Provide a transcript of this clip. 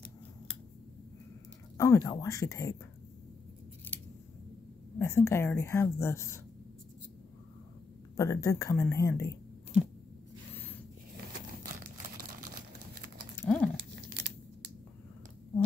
Oh, we got washi tape. I think I already have this, but it did come in handy. Oh.